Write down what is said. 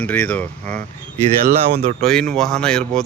ಇದು? ಇದೆಲ್ಲ ಒಂದು ಟೊಯಿನ್ ವಾಹನ ಇರ್ಬೋದು.